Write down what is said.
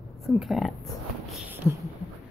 Some cats.